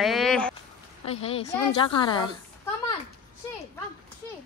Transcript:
अरे है शुभम जा कहाँ रहा है?